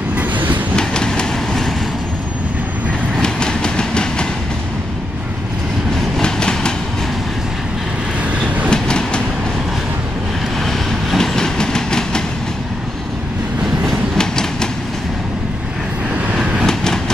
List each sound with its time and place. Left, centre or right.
0.1 s train: right
0.7 s train: centre
3.2 s train: centre
6.1 s train: centre
8.6 s train: centre
10.6 s train: centre
14.1 s train: centre
16.6 s train: centre